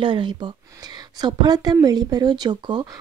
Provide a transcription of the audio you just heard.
ରହିବ। ସଫଳତା ମିଳିବାର ଯୋଗ।